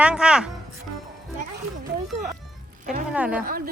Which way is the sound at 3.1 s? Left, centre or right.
Centre.